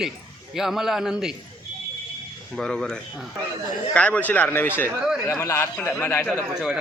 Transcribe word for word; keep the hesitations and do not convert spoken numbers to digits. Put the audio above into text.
हे आम्हाला आनंद आहे. बरोबर आहे. काय बोलशील हरण्याविषयी? मला आज पण मला जायचं होतं पुढच्या.